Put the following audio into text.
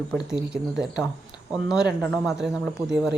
ഉൾപ്പെടുത്തിയിരിക്കുന്നത് കേട്ടോ. ഒന്നോ രണ്ടെണ്ണോ മാത്രമേ നമ്മൾ പുതിയ.